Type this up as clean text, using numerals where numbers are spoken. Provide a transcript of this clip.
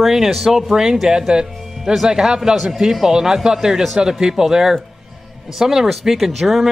Brain is so brain dead that there's like a half a dozen people, and I thought they were just other people there. And some of them were speaking German.